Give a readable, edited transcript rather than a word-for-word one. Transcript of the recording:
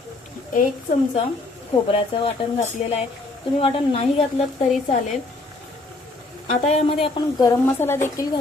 1 चमचा खोबऱ्याचं वाटण घातलेलं आहे. तुम्ही वाटण नाही घातलं तरी चालेल. आता यामध्ये आपण गरम मसाला देखील.